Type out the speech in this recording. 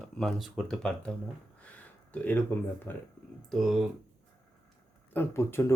মানুষ করতে পারতাম না। তো এরকম ব্যাপার। তো আমার প্রচণ্ড।